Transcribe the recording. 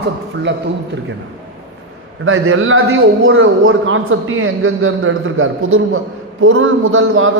ஃபுல்லாக தொகுத்துருக்கேன் நான். ஏன்னா இது எல்லாத்தையும் ஒவ்வொரு கான்செப்டையும் எங்கெங்கேருந்து எடுத்திருக்காரு. பொருள் முதல்வாத.